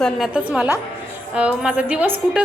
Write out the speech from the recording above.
उचलण्यातच मला माझा दिवस कुठं.